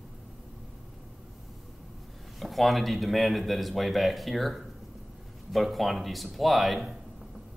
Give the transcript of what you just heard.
A quantity demanded that is way back here, but a quantity supplied.